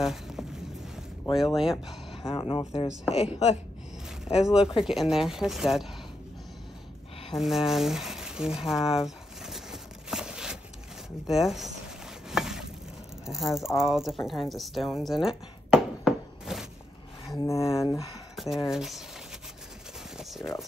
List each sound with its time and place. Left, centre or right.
0.0 s a sound: centre
1.3 s speech: centre
2.2 s speech: centre
2.9 s speech: centre
4.8 s speech: centre
7.3 s a sound: centre
11.2 s speech: centre
12.3 s chopping: centre
13.3 s speech: centre
17.4 s speech: centre
18.3 s a sound: centre
18.7 s speech: centre
20.2 s a sound: centre